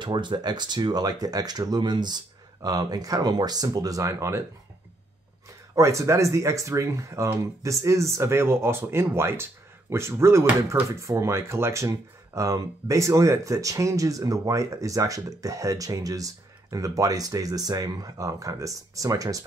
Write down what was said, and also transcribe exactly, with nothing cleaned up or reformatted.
Towards the X two. I like the extra lumens um, and kind of a more simple design on it. All right, so that is the X three. Um, this is available also in white, which really would have been perfect for my collection. Um, basically, only that, that changes in the white is actually the, the head changes and the body stays the same, um, kind of this semi-transparent.